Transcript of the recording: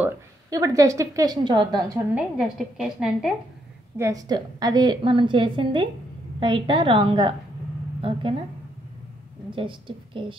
ఇప్పుడు జస్టిఫికేషన్ చూద్దాం. చూడండి, జస్టిఫికేషన్ అంటే జస్ట్ అది మనం చేసింది రైటా రాంగా, ఓకేనా? జస్టిఫికేషన్.